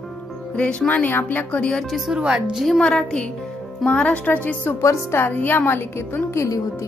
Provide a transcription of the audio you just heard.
रेश्माने आपल्या करिअरची सुरुवात झी मराठी महाराष्ट्राची सुपरस्टार या मालिकेतून केली होती.